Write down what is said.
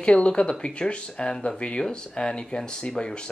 Take a look at the pictures and the videos and you can see by yourself.